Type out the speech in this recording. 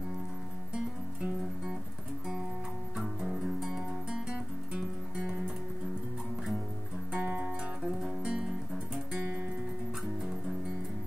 (no speech)